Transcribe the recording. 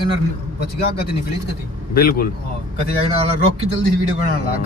बच गया, गति निकली कति। बिल्कुल। हाँ, कति वैगनआर वाला रोक के जल्दी वीडियो बनाने लगा।